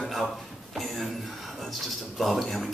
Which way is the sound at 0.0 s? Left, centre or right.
Centre.